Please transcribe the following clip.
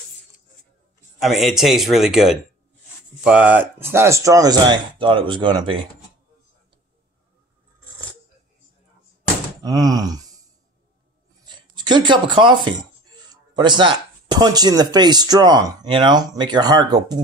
I mean, it tastes really good, but it's not as strong as I thought it was going to be. It's a good cup of coffee, but it's not punch in the face strong, you know? Make your heart go.